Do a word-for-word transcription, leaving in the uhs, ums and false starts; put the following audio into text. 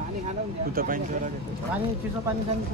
उता पाइन्छ होला। पानी, चिसो पानी छ।